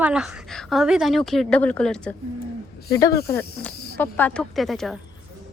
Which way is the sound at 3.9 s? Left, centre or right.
Centre.